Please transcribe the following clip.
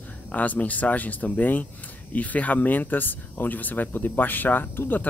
as mensagens também e ferramentas onde você vai poder baixar tudo.